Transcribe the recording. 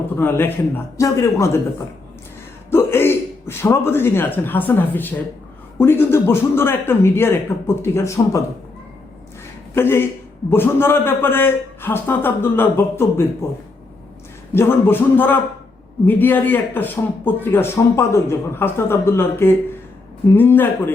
ওনারা লেখেন না, যাই হোক এটা ওনাদের ব্যাপার। তো এই সভাপতি যিনি আছেন হাসান হাফিজ সাহেব, উনি কিন্তু বসুন্ধরা একটা মিডিয়ার একটা পত্রিকার সম্পাদক। কাজেই বসুন্ধরার ব্যাপারে হাসনাত আবদুল্লাহর বক্তব্যের পর যখন বসুন্ধরা মিডিয়ারই একটা পত্রিকার সম্পাদক যখন হাসনাত আবদুল্লাহকে নিন্দা করে।